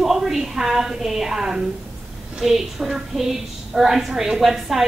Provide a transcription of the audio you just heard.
Already have a Twitter page, or I'm sorry, a website.